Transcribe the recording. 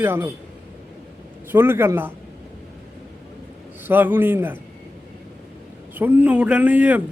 ஆனவர். சொல்லு கண்ணா. சகுனின்னார். சொன்ன உடனேயே.